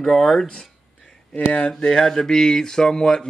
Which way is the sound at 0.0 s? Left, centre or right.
Centre.